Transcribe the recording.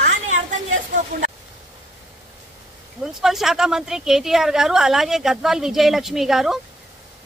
దాన్ని అర్థం చేసుకోకుండా మున్సిపల్ శాఖ మంత్రి కేటీఆర్ గారు, అలాగే గద్వాల్ విజయలక్ష్మి గారు.